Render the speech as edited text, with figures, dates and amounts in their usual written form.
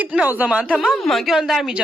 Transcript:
Gitme o zaman, tamam mı? Göndermeyeceğim.